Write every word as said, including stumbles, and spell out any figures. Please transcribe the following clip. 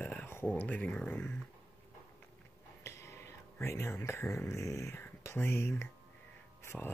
The whole living room. Right now I'm currently playing Fallout.